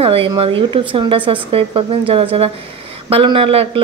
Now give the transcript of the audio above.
আর আমার ইউটিউব চ্যানেলটা সাবস্ক্রাইব করবেন। যারা যারা ভালো না লাগলে।